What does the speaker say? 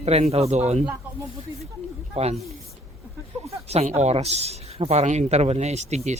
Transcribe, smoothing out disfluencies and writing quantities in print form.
Tren daw doon. Pan. Isang oras. Parang interval niya is tig.